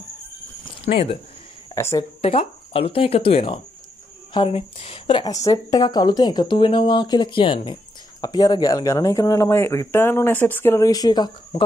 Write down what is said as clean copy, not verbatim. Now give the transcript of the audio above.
නේද? ඇසෙට් එකක් අලුතෙන් එකතු වෙනවා. හරිනේ. ඒතර ඇසෙට් එකක් අලුතෙන් එකතු වෙනවා කියලා කියන්නේ අපි අර ගණනය කරන ළමයි return on assets කියලා රේෂියෝ එකක්. මොකක්?